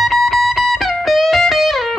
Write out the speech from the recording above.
(no speech)